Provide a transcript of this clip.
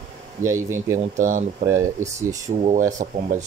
E aí vem perguntando para esse Exu ou essa pomba.